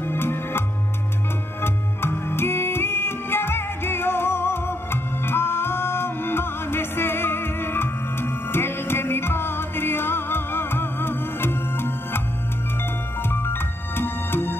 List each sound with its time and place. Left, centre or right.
0.0 s music: left
13.3 s music: left